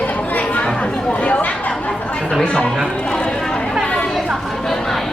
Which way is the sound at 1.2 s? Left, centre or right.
Left.